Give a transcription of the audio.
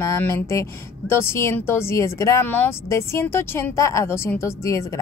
Aproximadamente 210 gramos, de 180 a 210 gramos.